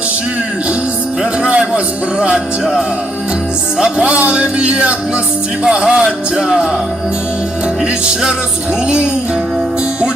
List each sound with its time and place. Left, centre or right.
1.2 s speech: right
3.8 s music: centre
4.0 s speech: right
5.6 s music: centre
7.8 s music: centre